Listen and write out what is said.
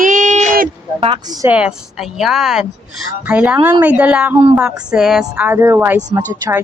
With boxes. Ayan. Kailangan may dala akong boxes. Otherwise, macha-charge.